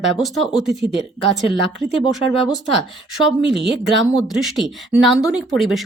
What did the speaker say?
ব্যবস্থা, অতিথিদের গাছের লাকড়িতে বসার ব্যবস্থা, সব মিলিয়ে গ্রাম্য দৃষ্টি নান্দনিক পরিবেশ।